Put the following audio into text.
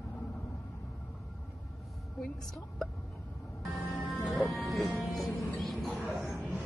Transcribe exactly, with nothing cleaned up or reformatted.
Wingstop.